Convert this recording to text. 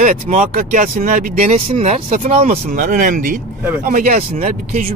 Evet, muhakkak gelsinler, bir denesinler, satın almasınlar, önemli değil. Evet. Ama gelsinler, bir tecrübe.